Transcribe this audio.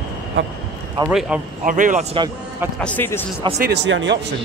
I really like to go. I see this as the only option.